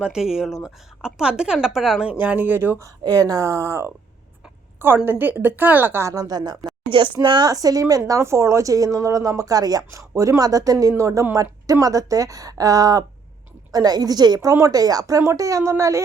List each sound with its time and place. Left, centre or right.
0.0 s a woman's voice: centre
2.1 s speech: right
3.0 s speech: right
5.0 s speech: right
6.1 s a woman's voice: right
7.3 s speech: right
9.9 s a woman's voice: right
14.5 s speech: right